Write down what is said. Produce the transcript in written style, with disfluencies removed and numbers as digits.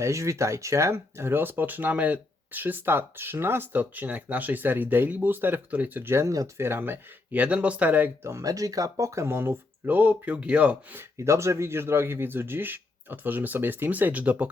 Cześć, witajcie. Rozpoczynamy 313 odcinek naszej serii Daily Booster, w której codziennie otwieramy jeden boosterek do Magica, Pokemonów lub Yu-Gi-Oh! I dobrze widzisz, drogi widzu, dziś otworzymy sobie Steam Siege do